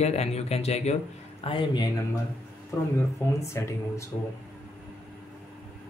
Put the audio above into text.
And you can check your IMEI number from your phone setting also.